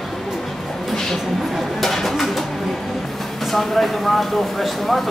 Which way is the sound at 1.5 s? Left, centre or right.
Centre.